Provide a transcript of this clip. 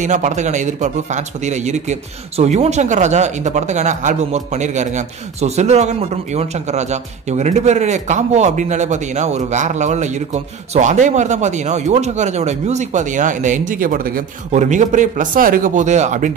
படத்துக்கான எதிர்பார்ப்பு ஃபேன்ஸ் மத்தியில் இருக்கு. ஸோ யுவன் சங்கர் ராஜா இந்த படத்துக்கான ஆல்பம் ஒர்க் பண்ணியிருக்காருங்க. ஸோ செல்வராகவன் மற்றும் யுவன் சங்கர் ராஜா இவங்க ரெண்டு பேருடைய காம்போ அப்படின்னாலே பார்த்தீங்கன்னா ஒரு வேற லெவலில் இருக்கும். ஸோ அதே மாதிரி தான் பார்த்தீங்கன்னா யுவன் சங்கர் ராஜாவோட மியூசிக் பார்த்தீங்கன்னா இந்த என்ஜிகே படத்துக்கு ஒரு மிகப்பெரிய ப்ளஸ்ஸாக இருக்க போகுது அப்படின்ற.